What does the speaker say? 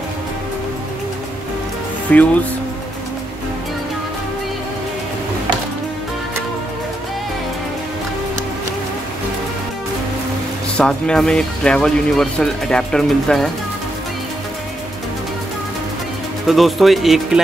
Fuse, साथ में हमें एक travel universal adapter मिलता है। तो दोस्तों एक।